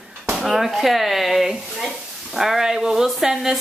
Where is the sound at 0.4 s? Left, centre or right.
Centre.